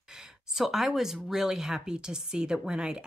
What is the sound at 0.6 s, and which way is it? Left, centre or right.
A woman's voice, centre.